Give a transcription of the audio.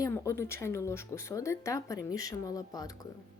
Додаємо 1 чайну ложку соди та перемішуємо лопаткою.